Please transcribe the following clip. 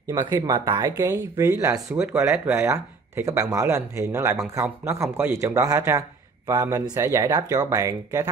Nhưng mà khi mà tải cái ví là Sweat Wallet về á thì các bạn mở lên thì nó lại bằng không, nó không có gì trong đó hết ha. Và mình sẽ giải đáp cho các bạn cái thắc